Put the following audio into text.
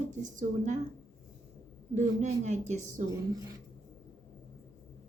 70นะ ลืมได้ไง70